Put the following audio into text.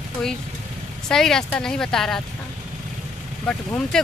कोई सही रास्ता नहीं बता रहा था, बट घूमते।